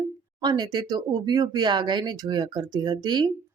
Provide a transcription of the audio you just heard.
અને તે તો ઊભી ઊભી આ ગાયને જોયા કરતી હતી.